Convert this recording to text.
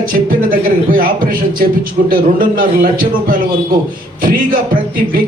చెప్పిన దగ్గరికి పోయి ఆపరేషన్ చేయించుకుంటే 2.5 లక్షల రూపాయల వరకు ఫ్రీగా ప్రతి వ్యక్తి.